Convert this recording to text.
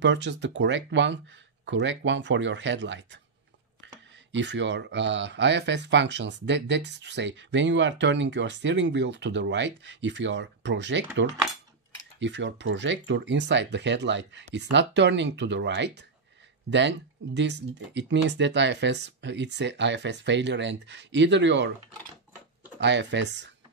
Purchase the correct one for your headlight. If your IFS functions, that is to say, when you are turning your steering wheel to the right, if your projector inside the headlight is not turning to the right, then it means that IFS, it's a IFS failure, and either your IFS